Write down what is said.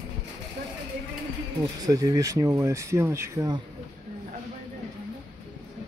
Вот, кстати, вишневая стеночка.